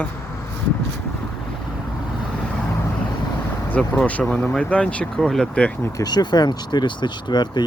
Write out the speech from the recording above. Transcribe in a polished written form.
Запрошуємо на майданчик, огляд техніки. Шифенг 404.